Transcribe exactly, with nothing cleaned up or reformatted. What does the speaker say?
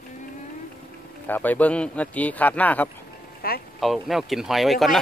ถ้าไปเบิ้งนาทีขาดหน้าครับ ไป เอาแนวกินหอยไว้ก่อนนะ